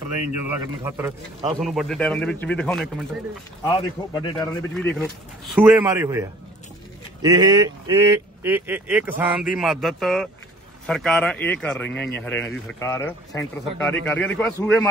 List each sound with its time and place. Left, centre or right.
0.8 s speech: centre
3.6 s a man's voice: centre
4.7 s speech: centre
11.9 s speech: left
12.2 s a man's voice: centre